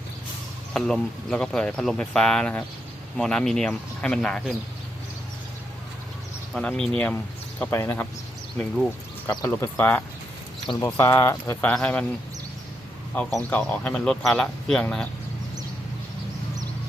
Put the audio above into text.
พัดลมแล้วก็ใส่พัดลมไฟฟ้านะครับหม้อน้ำมีเนียมให้มันหนาขึ้น หม้อน้ำมีเนียมเข้าไปนะครับหนึ่งลูกกับพัดลมไฟฟ้า พัดลมไฟฟ้าให้มัน เอาของเก่าออกให้มันลดภาระเครื่องนะฮะ